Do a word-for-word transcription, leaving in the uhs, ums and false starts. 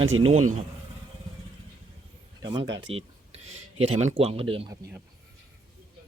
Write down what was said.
มันสินูนครับ แต่มันก็สิ เฮ็ดให้มันกว้างกว่าเดิมครับนี่ครับ